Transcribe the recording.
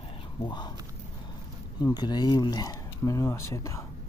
Buah, increíble, menuda seta.